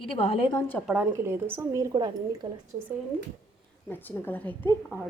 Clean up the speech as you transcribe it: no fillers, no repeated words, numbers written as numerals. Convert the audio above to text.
ఇది బాగాలేదు అని చెప్పడానికి లేదు. సో మీరు కూడా అన్ని కలర్స్ చూసేయండి, నచ్చిన కలర్ అయితే ఆర్డర్.